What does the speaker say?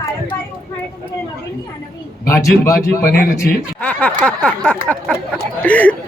पारंपरिक उखाणे तुम्ही नवीन घ्या, नवीन. भाजी भाजी पनीरची.